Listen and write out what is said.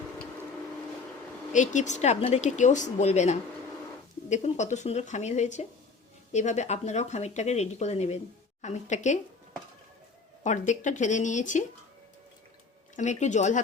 এই টিপসটা আপনাদেরকে কেউ বলবে না। দেখুন কত সুন্দর খামির হয়েছে। এভাবে আপনারাও খামিরটাকে রেডি করে নেবেন। খামিরটাকে অর্ধেকটা ঢেলে নিয়েছি। আমি একটু জল হাত।